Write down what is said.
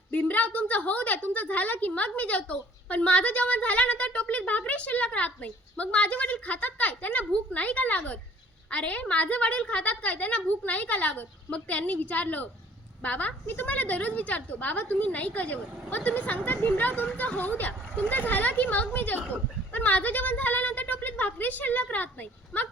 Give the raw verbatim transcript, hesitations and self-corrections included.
भीमराव, तुमचं होऊ द्या, तुमचं झालं की मग मी जेवतो. पण माझं जेवण झाल्यानंतर टोपलीत भाकरी शिल्लक राहत नाही. मग माझे वडील खातात काय? त्यांना भूक नाही का लागत? अरे, माझे वडील खातात काय? त्यांना भूक नाही का लागत? मग त्यांनी विचारलं, बाबा, मी तुम्हाला दररोज विचारतो, बाबा तुम्ही नाही का जेवत? पण तुम्ही सांगतात, भीमराव तुमचं होऊ द्या, तुमचं झालं की मग मी जेवतो. पण माझं जेवण झाल्यानंतर टोपलीत भाकरी शिल्लक राहत नाही. मग.